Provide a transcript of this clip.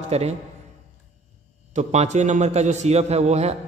करें तो पाँचवें नंबर का जो सिरप है वो है।